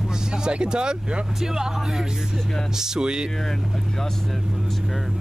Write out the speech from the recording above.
Second time? Yep. 2 hours. You're just gonna Sweet. Here and adjust it for this curve.